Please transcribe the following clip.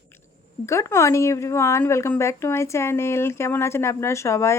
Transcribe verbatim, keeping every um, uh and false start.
Good morning everyone, welcome back to my channel. কেমন আছেন আপনারা সবাই?